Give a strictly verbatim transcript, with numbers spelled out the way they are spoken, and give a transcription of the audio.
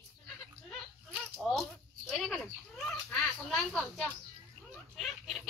អូវិញណាកូនអាកំឡងកូនចុះ។